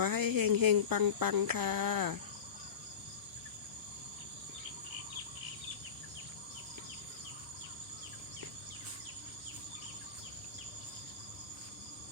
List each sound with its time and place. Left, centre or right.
0.0 s speech: right